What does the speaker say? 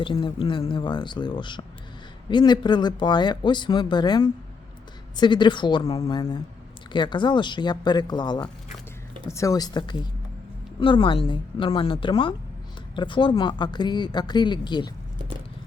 Не важливо, що. Він не прилипає. Ось ми беремо. Це від Реформа в мене. Тільки я казала, що я переклала. Оце ось такий. Нормальний, нормально трима. Реформа акрилік гель.